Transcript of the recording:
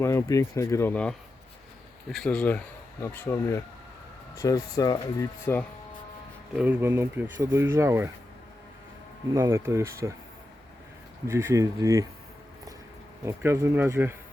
Mają piękne grona. Myślę, że na przełomie czerwca, lipca to już będą pierwsze dojrzałe. No ale to jeszcze 10 dni. No w każdym razie.